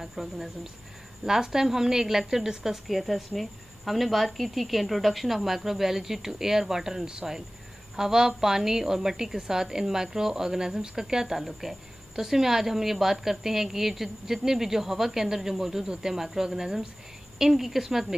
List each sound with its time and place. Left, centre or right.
0.0 s a woman's voice: centre